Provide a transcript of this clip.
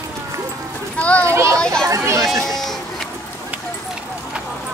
Hello.